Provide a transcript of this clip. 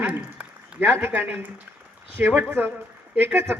या ठिकाणी शेवटचं एकच.